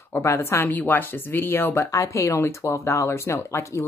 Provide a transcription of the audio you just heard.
or by the time you watch this video, but I paid only $12, no, like